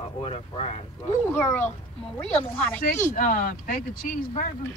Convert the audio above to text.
Order fries. Ooh, girl, Maria know how to eat. Six bacon cheeseburger.